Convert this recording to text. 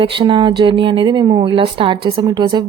ప్రదక్షిణ జర్నీ అనేది మేము ఇలా స్టార్ట్ చేసాం. It was a